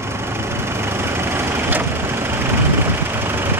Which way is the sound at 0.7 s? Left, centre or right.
Right.